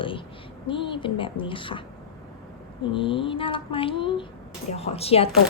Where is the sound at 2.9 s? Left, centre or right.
Centre.